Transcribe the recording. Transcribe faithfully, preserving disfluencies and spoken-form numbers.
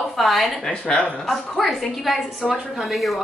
Fun. Thanks for having us. Of course. Thank you guys so much for coming. You're welcome.